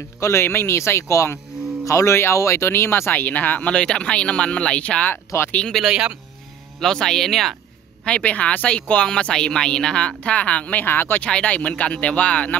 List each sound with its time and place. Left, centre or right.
0.2 s speech: left
3.2 s speech: left
3.7 s speech: left
5.3 s speech: left
5.9 s speech: centre
6.8 s speech: centre
8.0 s speech: left
10.9 s speech: left
11.1 s speech: left